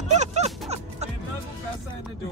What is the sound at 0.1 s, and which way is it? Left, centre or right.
Music, right.